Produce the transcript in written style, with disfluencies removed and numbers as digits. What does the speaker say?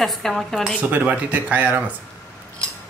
আজকে আমাকে অনেক স্যুপের বাটিতে খায় আরাম আছে।